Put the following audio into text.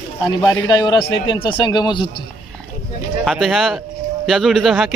आणि बारीक ड्रायव्हर असले त्यांचा संगमच होतोय. आता या जोडीचा हा.